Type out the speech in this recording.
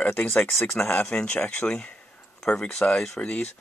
I think it's like 6.5 inch actually. Perfect size for these.